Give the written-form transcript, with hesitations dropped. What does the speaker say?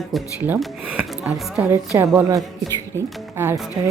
করছিলাম। আর স্টারের চা বলার কিছুই নেই। আর স্টারের।